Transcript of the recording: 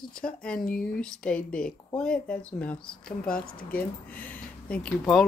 And you stayed there quiet as a mouse. Come fast again. Thank you, Paul.